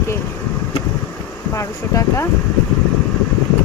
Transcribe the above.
1200 টাকা।